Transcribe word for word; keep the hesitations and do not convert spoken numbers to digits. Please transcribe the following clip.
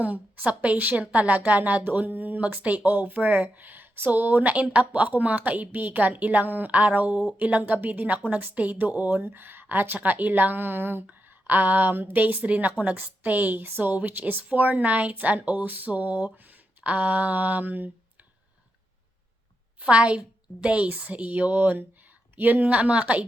Sa patient talaga na doon magstay over. So, na-end up po ako, mga kaibigan, ilang araw, ilang gabi din ako nagstay doon at saka ilang um, days rin ako nagstay. So, which is four nights and also um, five days. Iyon. Yun nga, mga kaibigan.